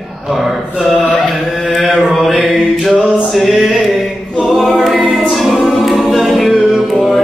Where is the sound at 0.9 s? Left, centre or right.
Left.